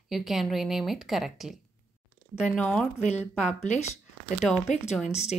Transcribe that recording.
You can rename it correctly. The node will publish the topic join state.